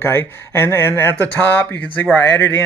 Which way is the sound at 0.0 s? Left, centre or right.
Left.